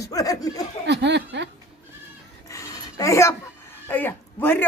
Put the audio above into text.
ಅಯ್ಯಪ್ಪ ಅಯ್ಯ ಬರ್ರಿ.